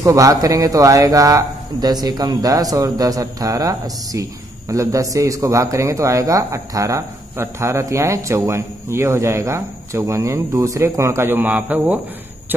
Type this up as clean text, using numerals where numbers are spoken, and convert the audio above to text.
इसको भाग करेंगे तो आएगा 10 एकम 10 और 10 18 80, मतलब 10 से इसको भाग करेंगे तो आएगा 18, तो 18 तिहाई 54, ये हो जाएगा 54, यानी दूसरे कोण का जो माप है वो।